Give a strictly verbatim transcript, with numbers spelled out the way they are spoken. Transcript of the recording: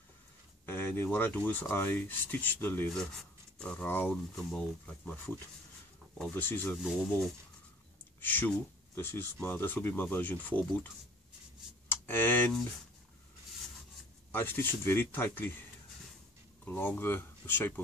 And then what I do is I stitch the leather around the mold, like my foot. Well, this is a normal shoe. This is my this will be my version four boot, and I stitch it very tightly along the, the shape of.